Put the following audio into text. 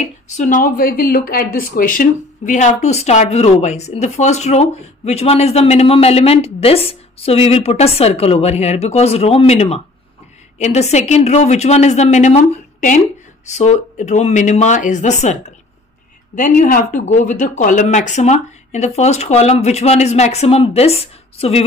So now we will look at this question. We have to start with row wise. In the first row, which one is the minimum element? This. So we will put a circle over here because row minima. In the second row, which one is the minimum? 10. So row minima is the circle. Then you have to go with the column maxima. In the first column, which one is maximum? This. So we